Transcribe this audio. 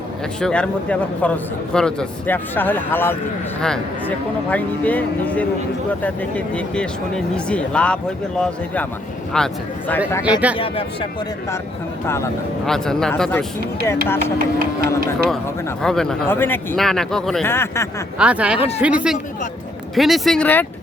100। এর মধ্যে আবার খরচ। খরচ আছে। ব্যবসা হলে হালাল জিনিস। যে কোনো ভাই নিবে, নিজের অভিজ্ঞতা দেখে দেখে শুনে নিজে লাভ হইবে লস হইবে আমার। যার টাকা এটা দিয়া ব্যবসা করে তার ক্ষমতা আলাদা। আর আচ্ছা, না তা তো যা কিনে দেয় তার সাথে ক্ষমতা আলাদা। হবে না? হবে না। হবে নাকি? না না, কখনোই না। আচ্ছা, এখন ফিনিশিং রেট।